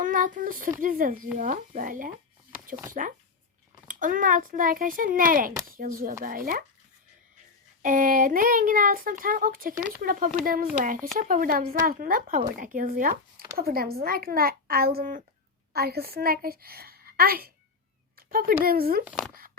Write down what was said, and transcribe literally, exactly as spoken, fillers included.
Onun altında sürpriz yazıyor böyle. Çok güzel. Onun altında arkadaşlar ne renk yazıyor böyle. Ee, ne rengin altında bir tane ok çekilmiş. Burada papırdağımız var arkadaşlar. Papırdağımızın altında papırdak yazıyor. Papırdağımızın arkasında aldığın arkasında arkadaşlar. Ay. Papırdağımızın.